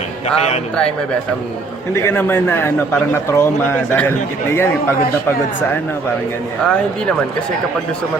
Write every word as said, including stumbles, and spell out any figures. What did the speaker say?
I'm trying my best. I'm Hindi ka naman na ano, parang na-trauma dahil na yan, eh, pagod na pagod sa ano, parang ganyan. Ah, hindi naman kasi kapag gusto mo.